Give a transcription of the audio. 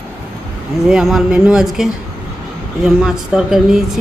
এই যে আমার মেনু আজকে, এই যে মাছ তরকারি নিয়েছি।